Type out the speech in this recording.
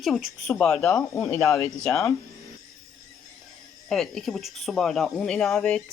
2,5 su bardağı un ilave edeceğim. Evet, 2,5 su bardağı un ilave ettim.